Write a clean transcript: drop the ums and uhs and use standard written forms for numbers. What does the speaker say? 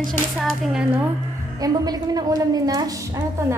Siya na sa aking ano. Ayan, bumili kami ng ulam ni Nash. Ano to na?